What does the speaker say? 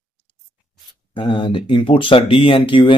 And inputs are D and Qn.